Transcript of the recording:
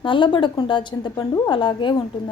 నల్లబడకుండా చింతపండు అలాగే ఉంటుంది.